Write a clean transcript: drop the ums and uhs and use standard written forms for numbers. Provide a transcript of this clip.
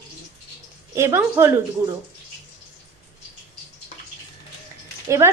এবং হলুদ গুঁড়ো। এবার